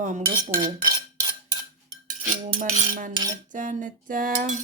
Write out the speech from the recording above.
มึงดูปู ปูมันๆ นะจ๊ะ นะจ๊ะ